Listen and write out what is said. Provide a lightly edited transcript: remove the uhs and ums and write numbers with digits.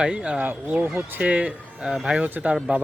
ভাই, ও হচ্ছে ভাই হচ্ছে তার বাবা।